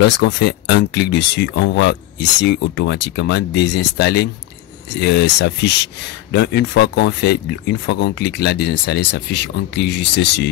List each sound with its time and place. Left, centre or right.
0.0 s speech: left